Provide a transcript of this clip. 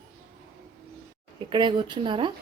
ఇక్కడే కూర్చున్నారా?